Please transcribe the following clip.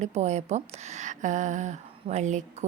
പോയപ്പം.